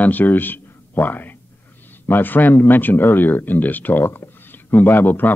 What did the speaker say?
Answers why. My friend mentioned earlier in this talk, whom Bible